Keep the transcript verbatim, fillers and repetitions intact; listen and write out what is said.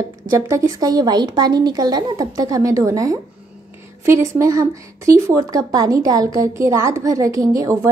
जब तक इसका ये वाइट पानी निकल रहा है ना तब तक हमें धोना है। फिर इसमें हम three fourth cup पानी डाल करके रात भर रखेंगे, ओवर।